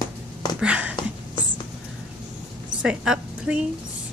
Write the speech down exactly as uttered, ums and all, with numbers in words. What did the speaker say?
Bryce. Say up, please.